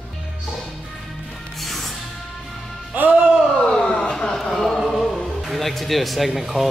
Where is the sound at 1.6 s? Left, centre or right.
Centre.